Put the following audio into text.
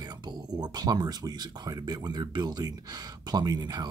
Example, or plumbers will use it quite a bit when they're building plumbing in houses.